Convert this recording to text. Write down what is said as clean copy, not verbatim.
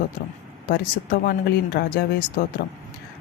ஸ்தோத்திரம். பரிசுத்தவான்களின் ராஜாவே ஸ்தோத்திரம்.